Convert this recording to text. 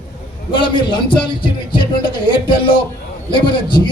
ఇవాళ మీరు లంచాలు ఇచ్చేటువంటి ఒక ఎయిర్టెల్లో లేకపోతే జియో.